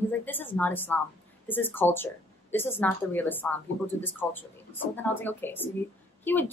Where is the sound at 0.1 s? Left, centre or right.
Centre.